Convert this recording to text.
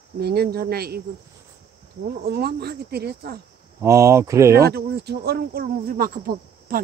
몇 년 전에 이거 돈 어마어마하게 들였어. 아, 그래요? 그래가지고 우리 저 얼음골 물이 막.